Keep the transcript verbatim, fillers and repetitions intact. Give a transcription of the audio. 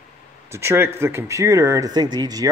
To trick the computer to think the E G